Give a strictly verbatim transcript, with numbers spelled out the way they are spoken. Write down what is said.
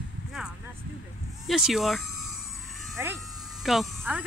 No, I'm not stupid. Yes, you are. Ready? Go. I'm